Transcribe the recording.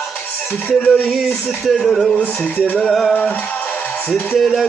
C'était Loli, c'était Lolo, c'était Lola, c'était la.